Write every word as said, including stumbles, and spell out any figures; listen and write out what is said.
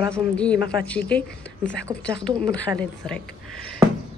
براسهم ديما fatigués، ننصحكم تاخذوا من خالد زريق.